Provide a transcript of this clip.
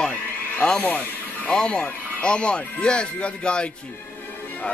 On. I'm on. I'm on. I'm on. Yes, we got the Gaia key.